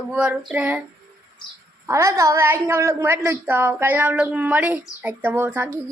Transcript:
ગુવાર ઉતરે. હાલો, તો હવે આજના વ્લોગમાં એટલું જ. તો કાલના વ્લોગમાં મળી. આજ તો બહુ થાકી.